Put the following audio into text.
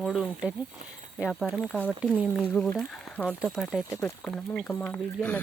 మూడు ఉంటేనే వ్యాపారం. కాబట్టి మేము ఇవి కూడా వాటితో పాటు అయితే పెట్టుకున్నాము. ఇంకా మా వీడియో.